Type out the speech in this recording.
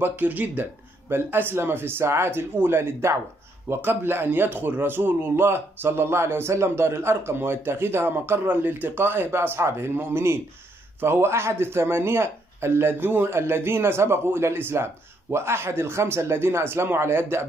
مبكر جدا، بل أسلم في الساعات الأولى للدعوة، وقبل أن يدخل رسول الله صلى الله عليه وسلم دار الأرقم ويتخذها مقرا لالتقائه بأصحابه المؤمنين. فهو أحد الثمانية الذين سبقوا إلى الإسلام، وأحد الخمسة الذين أسلموا على يد.